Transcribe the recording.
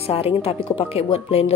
Saring, tapi ku pakai buat blender.